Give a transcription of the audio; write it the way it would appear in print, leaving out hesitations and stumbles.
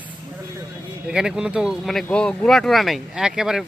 এখানে কোনো তো মানে গুড়া টুড়া নাই, একেবারে।